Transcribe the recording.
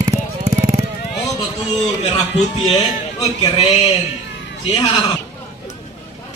Oh, betul, merah putih ya. Oh, keren. Siap.